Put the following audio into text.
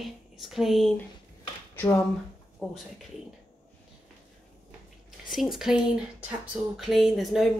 It's clean. Drum also clean. Sink's clean, tap's all clean. There's no